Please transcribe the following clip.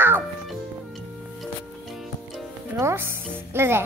Loos, lede.